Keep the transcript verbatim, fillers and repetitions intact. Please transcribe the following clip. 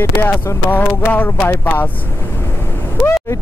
এতিয়া আছো নগাঁৱৰ বাইপাছ।